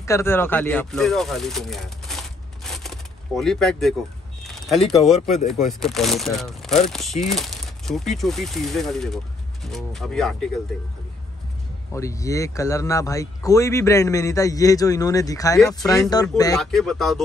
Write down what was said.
करते रहो खाली आप लोग। देखते जाओ खाली तुम यार। पॉली पैक देखो, खाली कवर पे देखो इसके पॉली पैक, हर चीज छोटी छोटी चीजें खाली देखो। अब ये आर्टिकल देखो खाली। और ये कलर ना भाई कोई भी ब्रांड में नहीं था, ये जो इन्होंने दिखाया ना फ्रंट और बैक। लाके बता दो।